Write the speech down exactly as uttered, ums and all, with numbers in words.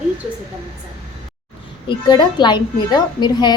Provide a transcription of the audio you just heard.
చూసేద్దాం ఒకసారి. ఇక్కడ క్లయింట్ మీద మీరు హెయిర్.